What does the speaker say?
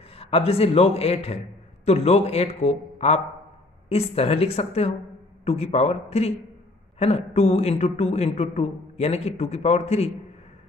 अब जैसे log 8 है तो log 8 को आप इस तरह लिख सकते हो, 2 की पावर 3 है ना, 2 इंटू 2 इंटू 2 यानी कि 2 की पावर 3।